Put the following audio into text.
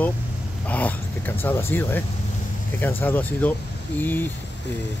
Ah, qué cansado ha sido, ¿eh? Qué cansado ha sido. Y